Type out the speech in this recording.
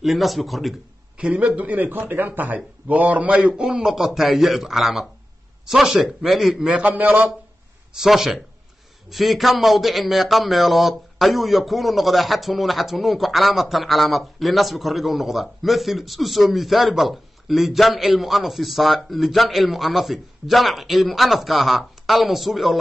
Linasbi kordhiga, kelimadu inay kor dhigan tahay goormay u noqotaa ya-du calaamad? Soo sheeg meelihii, meeqa meelood soo sheeg. Fii ka mawdicin, meeqa meelood ayuu yakuunu noqdaa xadfu nuuna, xadfu nuunku calaamatan calaamad linasbi kordhiga u noqdaa? Mathil, usoo mithaali bal lijamci lmu'anathi, jamci mu'anathka ahaa almansuubi oo.